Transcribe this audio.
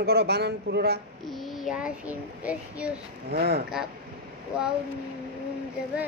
করো বানান পুরোটা। ইয়াসিন পেশ ইউস। হ্যাঁ। কাপ ওয়াও নুন জবর।